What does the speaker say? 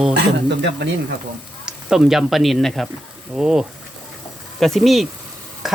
ต้ม ต้มยำปลานิ่นครับผม ต้มยำปลานิลนะครับ โอ้ ก็สิมี